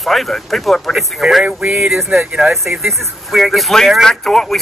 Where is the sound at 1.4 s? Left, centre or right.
Right.